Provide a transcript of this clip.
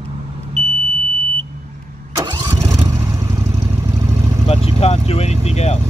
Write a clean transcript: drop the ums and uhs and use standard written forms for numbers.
But you can't do anything else.